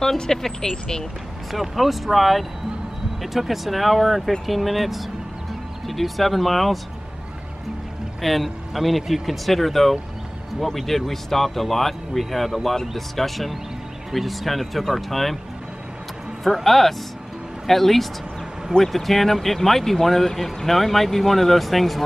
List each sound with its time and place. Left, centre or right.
0.3 s speech: centre
1.5 s speech: centre
8.2 s speech: centre
16.4 s speech: centre